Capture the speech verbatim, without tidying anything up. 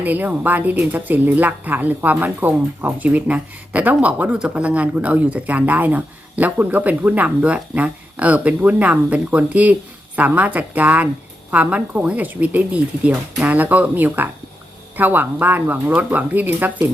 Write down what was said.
ในเรื่องของบ้านที่ดินทรัพย์สินหรือหลักฐานหรือความมั่นคงของชีวิตนะ แต่ต้องบอกว่าดูจากพลังงานคุณเอาอยู่จัดการได้เนาะแล้วคุณก็เป็นผู้นำด้วยนะเออเป็นผู้นำเป็นคนที่สามารถจัดการความมั่นคงให้กับชีวิตได้ดีทีเดียวนะแล้วก็มีโอกาส ถ้าหวังบ้านหวังรถหวังที่ดินทรัพย์สิน